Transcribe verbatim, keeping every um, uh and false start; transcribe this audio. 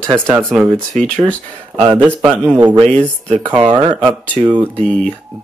Test out some of its features. Uh, this button will raise the car up to the